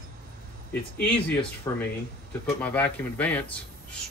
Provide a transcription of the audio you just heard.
It's easiest for me to put my vacuum advance